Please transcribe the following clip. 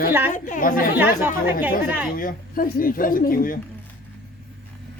ทีหลัง ว่าสิให้โชว์ skill ให้โชว์ skill อยู่สิให้โชว์ skill อยู่